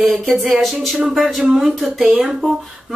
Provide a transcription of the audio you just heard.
Quer dizer, a gente não perde muito tempo.